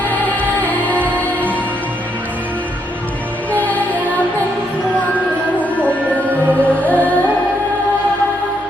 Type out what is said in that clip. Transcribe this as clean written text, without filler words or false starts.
แม่อย่าเป็นห่วงลูกเลย